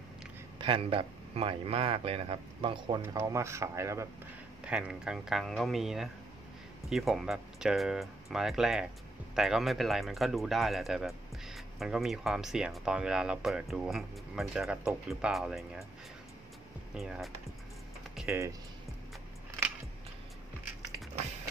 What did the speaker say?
แผ่นแบบใหม่มากเลยนะครับ บางคนเขามาขายแล้วแบบแผ่นกังๆก็มีนะ ที่ผมแบบเจอมาแรกๆ แต่ก็ไม่เป็นไรมันก็ดูได้แหละ แต่แบบ มันก็มีความเสี่ยงตอนเวลาเราเปิดดู มันจะกระตุกหรือเปล่าอะไรเงี้ย นี่นะครับ โอเค